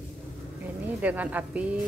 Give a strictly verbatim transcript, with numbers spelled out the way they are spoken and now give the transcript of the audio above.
Ini dengan api.